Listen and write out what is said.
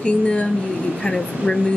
Them, you kind of remove.